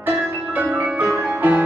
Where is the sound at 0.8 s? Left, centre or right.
Right.